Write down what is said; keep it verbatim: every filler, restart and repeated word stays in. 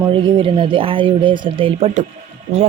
ഒഴുകിവരുന്നത് ആര്യയുടെ ശ്രദ്ധയിൽപ്പെട്ടു.